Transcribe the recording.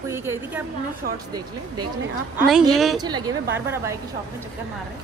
ये कह रही थी कि आप अपने शॉर्ट्स देख लें आप। नहीं, ये पीछे लगे हुए बार बार अबाया की शॉप में चक्कर मार रहे हैं।